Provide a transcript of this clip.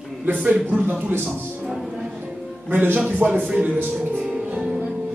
Le feu, il brûle dans tous les sens. Mais les gens qui voient le feu, ils le respectent.